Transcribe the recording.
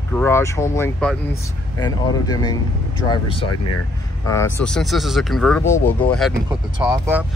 Garage HomeLink buttons, and auto dimming driver's side mirror. So since this is a convertible, we'll go ahead and put the top up.